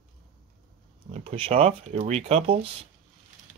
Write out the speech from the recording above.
I push off, it recouples.